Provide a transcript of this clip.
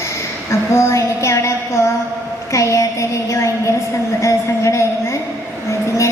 അപ്പോൾ എനിക്കവിടെ പോകാൻ കഴിയാത്തതിൽ എനിക്ക് ഭയങ്കര സങ്കടമായിരുന്നു. ഞാൻ.